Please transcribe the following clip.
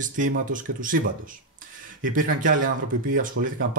Συστήματος και του σύμπαντος. Υπήρχαν και άλλοι άνθρωποι που ασχολήθηκαν.